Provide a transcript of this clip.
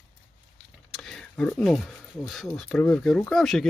Ну, з прививки рукавчик.